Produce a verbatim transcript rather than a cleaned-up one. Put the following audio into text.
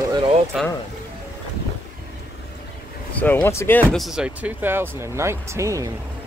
At all times. So once again, this is a two thousand nineteen.